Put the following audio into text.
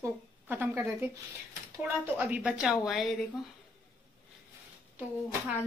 को ख़त्म कर देते। थोड़ा तो अभी बचा हुआ है ये देखो। तो हाँ।